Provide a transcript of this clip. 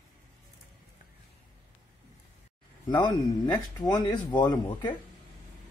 Now next one is volume, okay.